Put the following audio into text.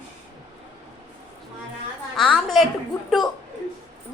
Omelette గుడ్డు.